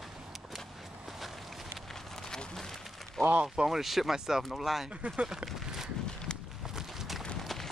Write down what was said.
Oh, I'm gonna shit myself, no lie.